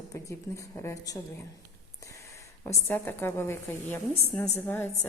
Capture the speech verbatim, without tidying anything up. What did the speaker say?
Подібних речовин. Ось ця така велика ємність називається.